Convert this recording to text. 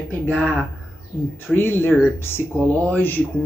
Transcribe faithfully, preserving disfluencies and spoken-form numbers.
Pegar um thriller psicológico,